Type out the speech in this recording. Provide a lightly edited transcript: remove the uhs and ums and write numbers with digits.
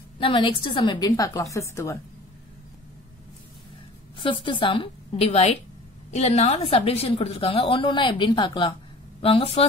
நம்ம next sum எப்படின்னு பார்க்கலாம். Fifth one. Fifth sum divide. இல்ல 4 சப்டிவிஷன் கொடுத்துருக்காங்க. ஒன்னு ஒன்னா எப்படின்னு பார்க்கலாம் வாங்க.